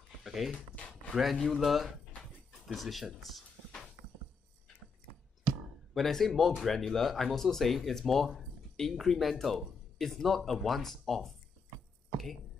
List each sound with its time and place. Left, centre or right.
0.2 s dog: centre
0.6 s a sound: left
1.1 s speech: centre
5.9 s speech: centre